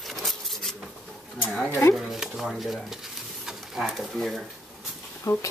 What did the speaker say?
Alright, I gotta go to the store and get a pack of beer. Okay.